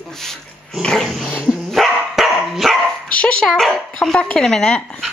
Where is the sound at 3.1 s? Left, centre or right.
Left.